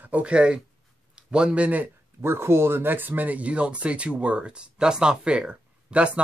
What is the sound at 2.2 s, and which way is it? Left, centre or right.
Speech, right.